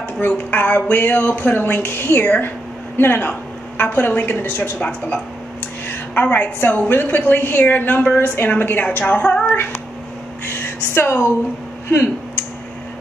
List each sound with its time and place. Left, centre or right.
0.2 s a woman's voice: left
6.2 s a woman's voice: left
10.4 s a sound: left